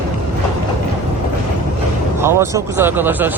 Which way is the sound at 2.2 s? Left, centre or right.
Centre.